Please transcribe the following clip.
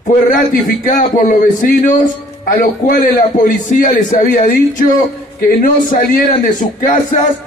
Fue ratificada por los vecinos, a los cuales la policía les había dicho que no salieran de sus casas.